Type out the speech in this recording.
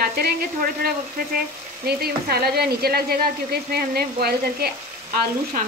आते रहेंगे थोड़े थोड़े वक्फे से, नहीं तो ये मसाला जो है नीचे लग जाएगा, क्योंकि इसमें हमने बॉयल करके आलू शामिल।